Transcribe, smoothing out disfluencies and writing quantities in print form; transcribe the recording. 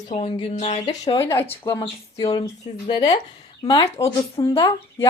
Son günlerde şöyle açıklamak istiyorum sizlere. Mert odasında.